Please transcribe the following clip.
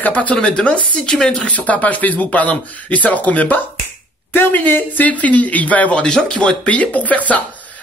À partir de maintenant, si tu mets un truc sur ta page Facebook par exemple, et ça leur convient pas, terminé, c'est fini. Et il va y avoir des gens qui vont être payés pour faire ça.